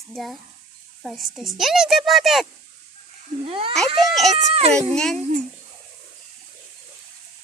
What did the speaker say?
The fastest. You need to put it. I think it's pregnant.